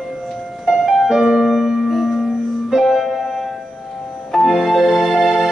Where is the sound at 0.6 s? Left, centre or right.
Right.